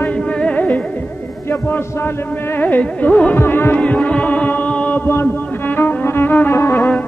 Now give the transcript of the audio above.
Και πώς αλμέει το πεινόπον.